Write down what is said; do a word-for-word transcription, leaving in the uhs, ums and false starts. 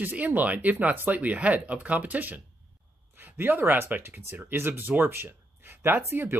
Is in line, if not slightly ahead, of competition. The other aspect to consider is absorption. That's the ability